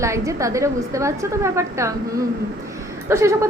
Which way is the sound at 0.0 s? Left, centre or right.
Centre.